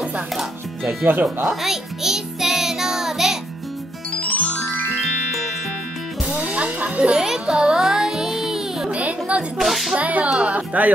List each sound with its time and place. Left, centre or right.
1.2 s music: centre
4.2 s music: left
4.6 s music: left
6.4 s music: right
7.2 s music: centre
8.8 s a sound: right
9.6 s whip: centre
9.9 s speech: right